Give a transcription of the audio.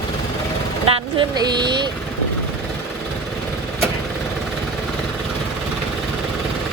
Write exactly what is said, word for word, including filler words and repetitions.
ดันขึ้นอีก